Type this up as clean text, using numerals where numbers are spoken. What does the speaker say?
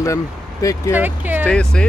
Then take care, Take care. Stay safe.